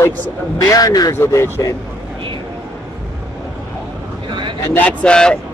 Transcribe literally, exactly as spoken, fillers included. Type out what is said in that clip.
Mariners edition. And that's uh,